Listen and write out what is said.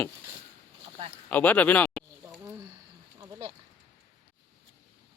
เอาไป เอาเบิดเลยพี่น้อง ดอกเอาไปเลย